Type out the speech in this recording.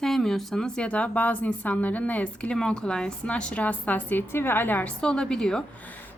Sevmiyorsanız ya da bazı insanların ne yazık ki limon kolonyasına aşırı hassasiyeti ve alerjisi olabiliyor.